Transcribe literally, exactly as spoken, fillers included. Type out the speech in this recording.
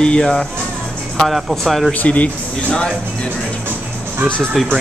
The uh, hot apple cider C D. He's not in Richmond. This is the brand.